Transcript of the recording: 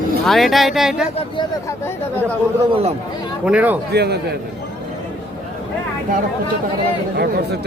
আর এটা এটা এটা? 15 বললাম। 15।